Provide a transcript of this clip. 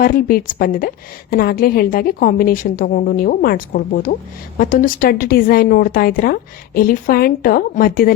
Pearl beads ಬಂದಿದೆ. ನಾನು ಆಗಲೇ ಹೇಳ್ದಾಗೆ ಕಾಂಬಿನೇಷನ್ ತೊಗೊಂಡು ನೀವು ಮಾಡಿಸ್ಕೊಳ್ಬೋದು. ಮತ್ತೊಂದು ಸ್ಟಡ್ ಡಿಸೈನ್ ನೋಡ್ತಾ ಇದ್ದೀರಾ, ಎಲಿಫ್ಯಾಂಟ್ ಮಧ್ಯದಲ್ಲಿ.